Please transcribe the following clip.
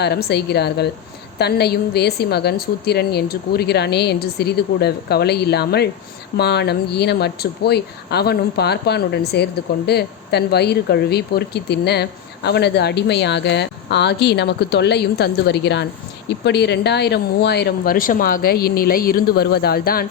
செய்கிறார்கள். தன்னையும் வேசி மகன் சூத்திரன் என்று கூறுகிறானே என்று சிறிது கூட கவலையில்லாமல் மானம் ஈனம் அற்று போய் அவனும் பார்ப்பானுடன் சேர்ந்து கொண்டு தன் வயிறு கழுவி பொறுக்கி தின்ன அவனது அடிமையாக ஆகி நமக்கு தொல்லையும் தந்து வருகிறான். இப்படி 2000 3000 வருஷமாக இந்நிலை இருந்து வருவதால் தான்.